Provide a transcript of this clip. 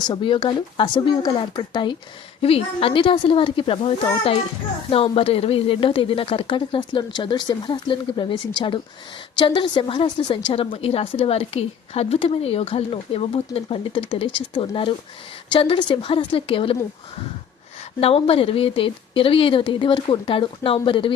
శుభయోగాలు, అశుభయోగాలు ఏర్పడతాయి. ఇవి అన్ని రాశుల వారికి ప్రభావితం అవుతాయి. నవంబర్ 22వ తేదీన కర్కాటక రాశిలోని చంద్రుడు సింహరాశిలోనికి ప్రవేశించాడు. చంద్రుడు సింహరాశిలో సంచారం ఈ రాశుల వారికి అద్భుతమైన యోగాలను ఇవ్వబోతుందని పండితులు తెలియజేస్తూ ఉన్నారు. చంద్రుడు సింహరాశిలో కేవలము నవంబర్ 25వ తేదీ వరకు ఉంటాడు. నవంబర్ 20.